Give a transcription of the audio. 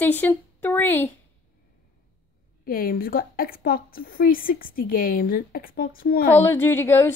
3 games. We got Xbox 360 games and Xbox One. Call of Duty Ghosts.